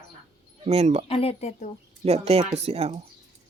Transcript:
แม่นบ่ อ่ะ แล้วแต่ตัว แล้วแต่ผู้สิเอา